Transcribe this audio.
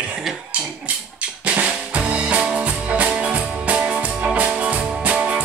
(no speech)